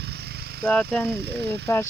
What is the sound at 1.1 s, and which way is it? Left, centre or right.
Speech, right.